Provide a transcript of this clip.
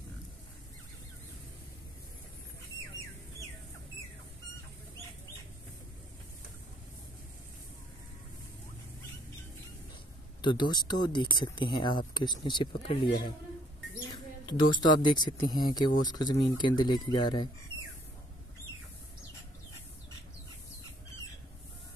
तो दोस्तों देख सकते हैं आप कि उसने उसे पकड़ लिया है। तो दोस्तों आप देख सकते हैं कि वो उसको ज़मीन के अंदर लेके जा रहा है।